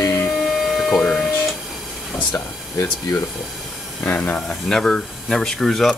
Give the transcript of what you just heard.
The 1/4 inch stock. It's beautiful, and never screws up.